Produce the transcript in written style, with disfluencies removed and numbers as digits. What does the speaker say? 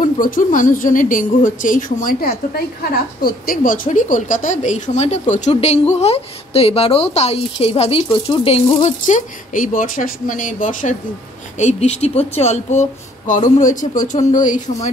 প্রচুর মানুষজনের ডেঙ্গু হচ্ছে। এই সময়টা এতটাই খারাপ, প্রত্যেক বছরই কলকাতায় এই সময়টা প্রচুর ডেঙ্গু হয়, তো এবারও তাই সেইভাবেই প্রচুর ডেঙ্গু হচ্ছে। এই বর্ষা মানে বর্ষার এই বৃষ্টি পড়ছে অল্প, গরম রয়েছে প্রচণ্ড, এই সময়।